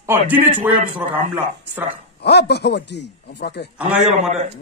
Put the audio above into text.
Ɔ diinɛ cogoya bɛ sɔrɔ k'an bila sira kan. An ka yɛlɛma dɛ.